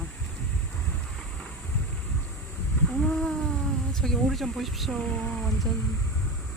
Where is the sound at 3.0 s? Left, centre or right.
Centre.